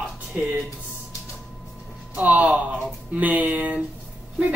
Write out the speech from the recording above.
Tids. Oh, man. Maybe.